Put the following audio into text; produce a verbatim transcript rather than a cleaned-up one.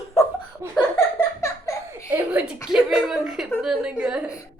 Emoji gibi bakıldığını gör.